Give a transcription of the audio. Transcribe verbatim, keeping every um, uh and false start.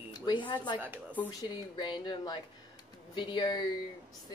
We had like fabulous. Bullshitty random like video.